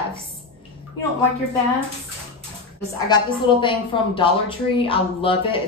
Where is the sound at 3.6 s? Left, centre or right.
Centre.